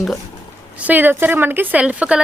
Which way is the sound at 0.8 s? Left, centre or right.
Right.